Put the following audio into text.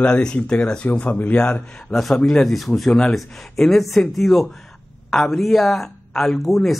La desintegración familiar, las familias disfuncionales. En ese sentido, ¿habría algún